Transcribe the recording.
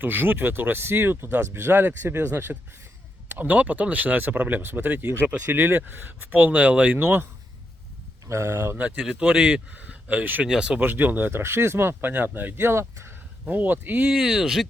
Жуть, в эту Россию, туда сбежали к себе, значит. Но потом начинаются проблемы. Смотрите, их же поселили в полное лайно на территории, еще не освобожденной от рашизма, понятное дело. Вот, и жить.